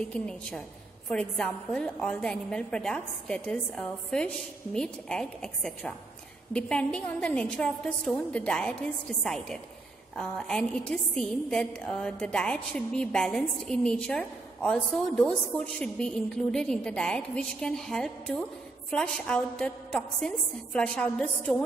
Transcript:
In nature. For example, all the animal products, that is fish, meat, egg, etc. Depending on the nature of the stone, the diet is decided. And it is seen that the diet should be balanced in nature. Also, those foods should be included in the diet which can help to flush out the toxins, flush out the stone.